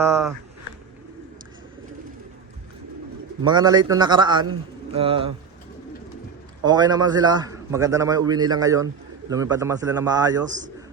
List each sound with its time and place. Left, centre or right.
0.0 s speech: centre
3.4 s a man's voice: centre
6.7 s a man's voice: centre